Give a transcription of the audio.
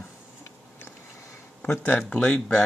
Put that blade back.